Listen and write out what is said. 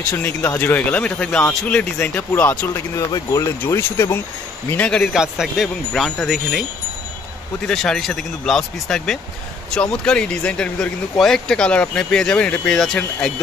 নিয়ে কিন্তু হাজির হয়ে গেলাম। এটা থাকবে আঁচলের ডিজাইনটা, পুরো আঁচলটা কিন্তু এভাবে গোল্ডেন জরি সুতো এবং মিনাকারির কাজ থাকবে এবং ব্র্যান্ডটা দেখে নেই। প্রতিটা শাড়ির সাথে কিন্তু ব্লাউজ পিস থাকবে। চমৎকার এই ডিজাইনটার ভিতরে কিন্তু কয়েকটা কালার আপনি পেয়ে যাবেন। এটা পেয়ে যাচ্ছেন একদম।